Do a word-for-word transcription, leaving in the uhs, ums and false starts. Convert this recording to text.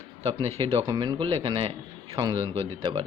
তো আপনি সেই ডকুমেন্টগুলো এখানে সংযোজন করে দিতে পারেন।